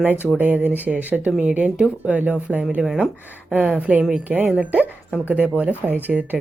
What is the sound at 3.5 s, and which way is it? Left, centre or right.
Speech, right.